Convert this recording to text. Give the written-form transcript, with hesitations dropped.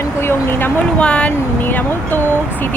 Ko yung Nina Mall 1, Nina Mall 2, City.